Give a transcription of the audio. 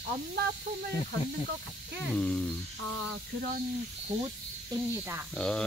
엄마 품을 걷는 것 같은 그런 곳입니다.